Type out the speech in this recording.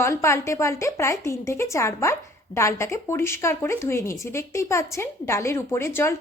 জল পাল্টে পাল্টে প্রায় 3 থেকে 4 বার ডালটাকে পরিষ্কার করে ধুয়ে নিয়েছি। দেখতেই পাচ্ছেন ডালের উপরে জল।